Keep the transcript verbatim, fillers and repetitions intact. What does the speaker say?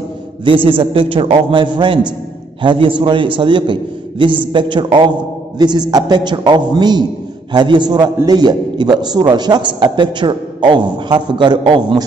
This is a picture of my friend. هذه صورة لصديقي. This is picture of this is a picture of me. هذه صورة لي. يبقى صورة لشخص، a picture of، حرف الجر of مش.